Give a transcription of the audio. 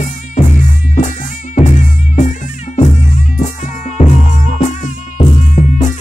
(no speech)